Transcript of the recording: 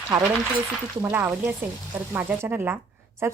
खारोड्यांची recipe तुम्हाला आवडली असेल तर माझ्या चॅनलला.